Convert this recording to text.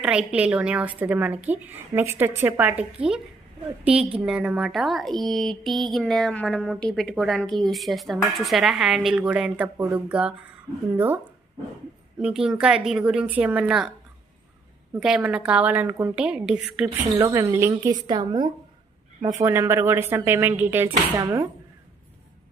ట్రైప్లేలోనే వస్తుంది మనకి. నెక్స్ట్ వచ్చేపాటికి టీ గిన్నె అనమాట. ఈ టీ గిన్నె మనము టీ పెట్టుకోవడానికి యూజ్ చేస్తాము. చూసారా, హ్యాండిల్ కూడా ఎంత పొడుగ్గా ఉందో. మీకు ఇంకా దీని గురించి ఇంకా ఏమన్నా కావాలనుకుంటే డిస్క్రిప్షన్లో మేము లింక్ ఇస్తాము, మా ఫోన్ నెంబర్ కూడా ఇస్తాం, పేమెంట్ డీటెయిల్స్ ఇస్తాము.